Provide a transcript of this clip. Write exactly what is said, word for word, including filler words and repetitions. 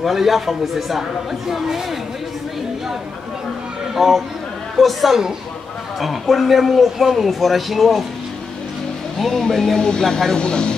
Voilà, i y'a faamu, c'est ça. What's your name? What you say here? Ɔ, ko salon ko nɛmu ko kuma mun fɔra chinois fɛ, minnu bɛ nɛmu dilan kare kunna.